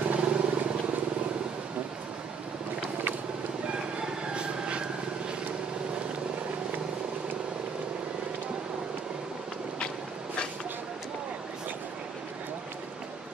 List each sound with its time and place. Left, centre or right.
0.0 s vehicle: right
4.3 s vehicle: right